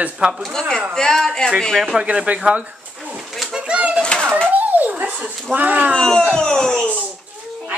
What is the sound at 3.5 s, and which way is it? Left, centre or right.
Pigeon, right.